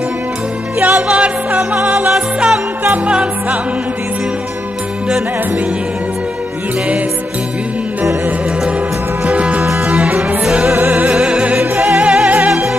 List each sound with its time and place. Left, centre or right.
0.9 s music: centre
9.2 s music: centre
11.1 s music: centre
12.4 s music: centre